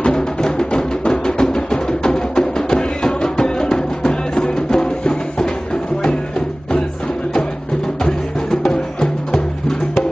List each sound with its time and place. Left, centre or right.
0.0 s music: left
8.0 s music: centre